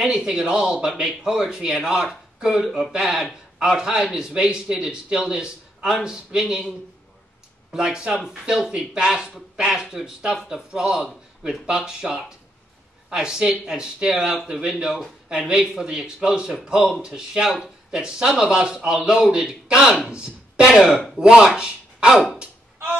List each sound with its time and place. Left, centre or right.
0.0 s speech: centre
3.1 s speech: centre
3.5 s speech: centre
7.7 s speech: centre
8.1 s speech: centre
20.6 s speech: centre